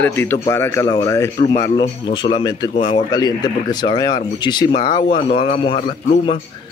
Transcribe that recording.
Para que a la hora de desplumarlo, no solamente con agua caliente, porque se van a llevar muchísima agua, no van a mojar las plumas.